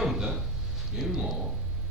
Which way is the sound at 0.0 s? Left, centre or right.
Centre.